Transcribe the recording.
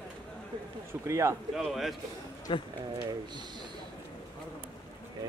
शुक्रिया। चलो ऐश करो। ऐश।